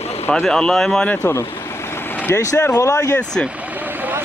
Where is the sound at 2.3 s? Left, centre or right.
Left.